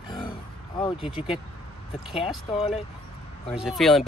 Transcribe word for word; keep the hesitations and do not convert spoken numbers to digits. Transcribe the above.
Oh, did you get the cast on it? Or is it feeling